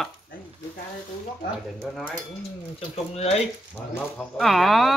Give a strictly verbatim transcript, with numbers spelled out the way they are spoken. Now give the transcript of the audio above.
Đấy, đưa ra đây tôi rót hả? Đừng có nói. Sung sung đi. Mai mốt không có.